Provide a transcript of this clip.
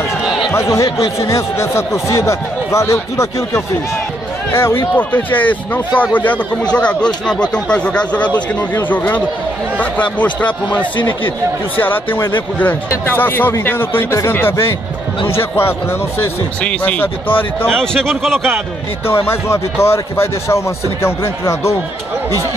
Mas o reconhecimento dessa torcida valeu tudo aquilo que eu fiz. O importante é esse, não só a goleada, como os jogadores que nós botamos para jogar, jogadores que não vinham jogando, para mostrar para o Mancini que o Ceará tem um elenco grande. Salvo engano, eu estou entregando também no G4, né? Não sei se com essa vitória, então... É o segundo colocado. Então é mais uma vitória que vai deixar o Mancini, que é um grande treinador,